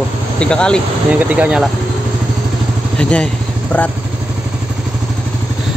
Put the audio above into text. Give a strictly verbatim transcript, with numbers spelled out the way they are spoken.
Tiga kali, yang ketiga nyala. Hanya berat.